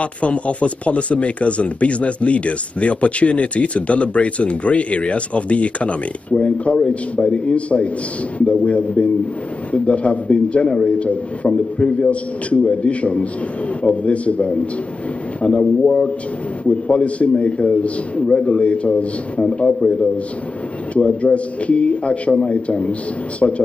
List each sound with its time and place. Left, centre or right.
0.0 s a man's voice: left
16.6 s speech: left
19.4 s a man's voice: centre
20.9 s speech: left